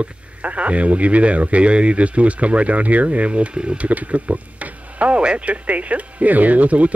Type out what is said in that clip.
Uh-huh. And we'll give you that, okay? All you need to do is come right down here, and we'll pick up your cookbook. Oh, at your station? Yeah, we'll